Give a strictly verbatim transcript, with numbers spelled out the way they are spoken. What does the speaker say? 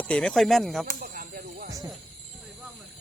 เตะไม่ค่อยแม่นครับ